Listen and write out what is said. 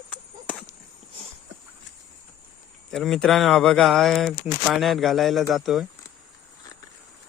तर मित्रांनो, हा बघा, हा पाण्यात घालायला जातोय.